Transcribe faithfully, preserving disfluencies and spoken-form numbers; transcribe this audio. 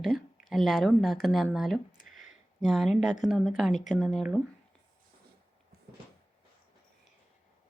എല്ലാവരും ഉണ്ടാക്കുന്ന, എന്നാലും ഞാനുണ്ടാക്കുന്ന ഒന്ന് കാണിക്കുന്നതേ ഉള്ളൂ.